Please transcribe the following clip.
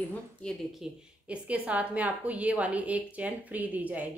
हूँ। ये देखिए, इसके साथ में आपको ये वाली एक चैन फ्री दी जाएगी।